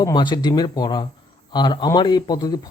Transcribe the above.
মাছের ডিমের বড়া। আর আমার এই পদ্ধতি।